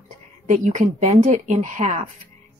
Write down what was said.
That you can bend it in half.